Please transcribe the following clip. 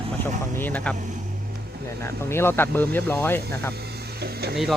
มาชมฝั่งนี้นะครับ เนี่ยนะตรงนี้เราตัด berm เรียบร้อยนะครับ อันนี้เรา